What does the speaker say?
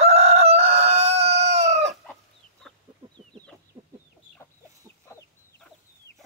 (no speech)